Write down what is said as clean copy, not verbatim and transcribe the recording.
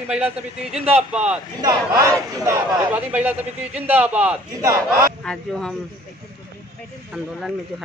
महिला समिति जिंदाबाद, जिंदाबाद, जिंदाबाद। महिला समिति जिंदाबाद, जिंदाबाद। आज जो हम आंदोलन में जो।